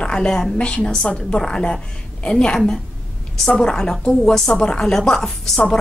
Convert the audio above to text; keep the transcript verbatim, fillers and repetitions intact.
على محنة، صبر على نعمة، صبر على قوة، صبر على ضعف، صبر.